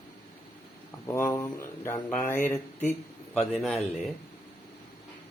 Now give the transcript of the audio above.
അപ്പോൾ 2014-ല്.